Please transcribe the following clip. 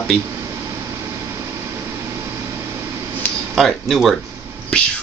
Copy. All right, new word.